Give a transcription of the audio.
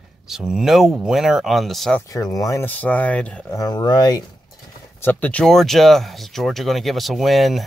So no winner on the South Carolina side. All right. It's up to Georgia. Is Georgia going to give us a win?